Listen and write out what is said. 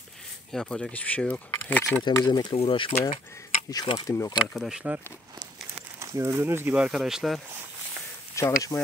Yapacak hiçbir şey yok. Hepsini temizlemekle uğraşmaya hiç vaktim yok arkadaşlar. Gördüğünüz gibi arkadaşlar, çalışmaya